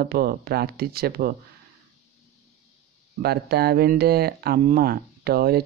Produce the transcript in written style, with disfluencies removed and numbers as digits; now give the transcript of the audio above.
പ്രാർത്ഥിച്ചപ്പോൾ ഭർത്താവിന്റെ അമ്മ ടോയ്ലറ്റ്.